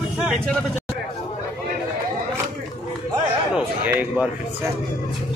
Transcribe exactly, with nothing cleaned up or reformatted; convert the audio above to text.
लो भैया एक बार फिर से।